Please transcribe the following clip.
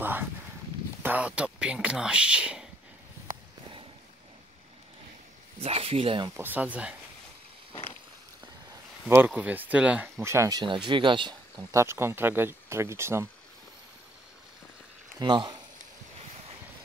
Ta oto piękności. Za chwilę ją posadzę. Worków jest tyle. Musiałem się nadźwigać tą taczką tragiczną. No.